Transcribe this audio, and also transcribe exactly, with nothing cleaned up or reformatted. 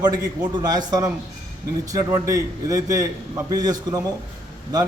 ఇప్పటికీ కోర్టు న్యాయస్థానం నేను ఇచ్చినటువంటి ఏదైతే అప్పీల్ చేసుకున్నామో దాన్ని.